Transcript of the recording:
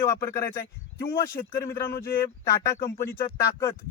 वापर करायचा आहे. किंवा शेतकरी मित्रांनो, जे टाटा कंपनीचं ताकद.